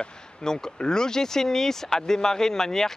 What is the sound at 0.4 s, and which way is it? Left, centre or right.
Speech, left.